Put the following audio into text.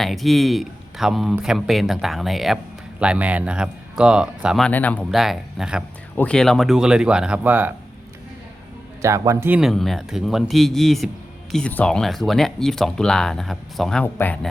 ไหนที่ทำแคมเปญต่างๆ ในแอป Line Man นะครับ ก็สามารถแนะนำผมได้นะครับ โอเคเรามาดูกันเลยดีกว่านะครับว่า จากวันที่1เนี่ยถึงวันที่20 22เนี่ยคือวันเนี้ย22 ตุลานะครับ2568เนี่ย